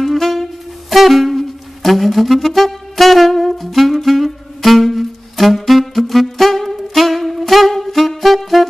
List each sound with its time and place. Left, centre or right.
0.0 s saxophone: centre